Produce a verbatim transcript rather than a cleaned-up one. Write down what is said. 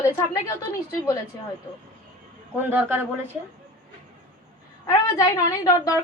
বলেছে, আপনাকেও তো নিশ্চয়ই বলেছে হয়তো। কোন দরকারে বলেছে? আর আবার যাই না, অনেক দর- দরকার।